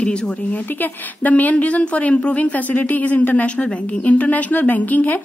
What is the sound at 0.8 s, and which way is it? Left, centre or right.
A woman's voice, left.